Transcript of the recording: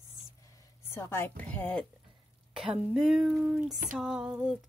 So I put cumin, salt,